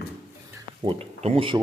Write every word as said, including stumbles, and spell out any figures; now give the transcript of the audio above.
От, тому що.